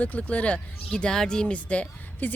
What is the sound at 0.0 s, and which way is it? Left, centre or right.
Speech, left.